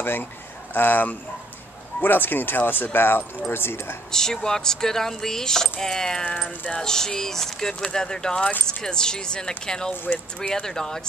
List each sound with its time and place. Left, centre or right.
0.0 s speech: left
4.1 s speech: centre